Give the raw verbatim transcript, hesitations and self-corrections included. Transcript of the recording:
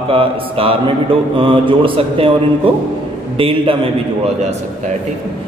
आपका स्टार में भी जोड़ सकते हैं और इनको डेल्टा में भी जोड़ा जा सकता है, ठीक है।